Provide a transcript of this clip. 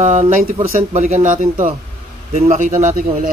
90% balikan natin to. Then makita natin kung ilang